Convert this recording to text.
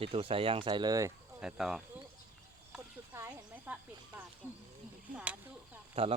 พี่ตู่ใส่ย่างใส่เลยใส่ต่อ คนสุดท้ายเห็นไหมพระปิดบาทก่อนสาธุค่ะ ถอดรอง